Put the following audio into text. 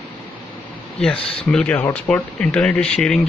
Yes, मिल गया hotspot. Internet is sharing.